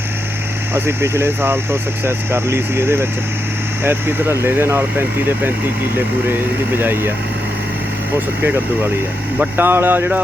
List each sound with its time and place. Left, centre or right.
0.7 s speech: right
6.7 s speech: right
9.6 s speech: right